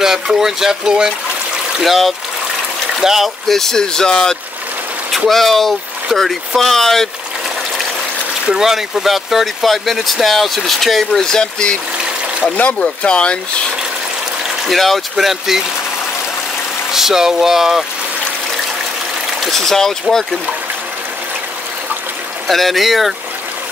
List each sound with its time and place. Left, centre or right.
0.0 s speech: centre
1.8 s speech: centre
3.4 s speech: centre
8.5 s speech: centre
11.1 s speech: centre
12.5 s speech: left
14.6 s speech: centre
16.9 s speech: centre
19.4 s speech: centre
22.5 s speech: centre